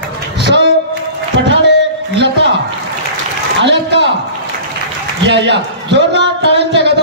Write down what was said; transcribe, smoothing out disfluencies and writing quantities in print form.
सौ पठाडे लता आल्यात का? या या, जोरदार टाळ्यांच्या.